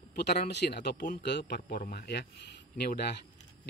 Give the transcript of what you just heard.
putaran mesin ataupun ke performa ya. Ini udah.